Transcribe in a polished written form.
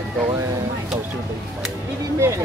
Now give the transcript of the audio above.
到咧，就算你唔係。呢啲咩嚟？